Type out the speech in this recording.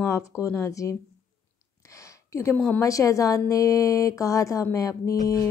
आपको नाज़रीन, क्योंकि मोहम्मद शहज़ाद ने कहा था मैं अपनी।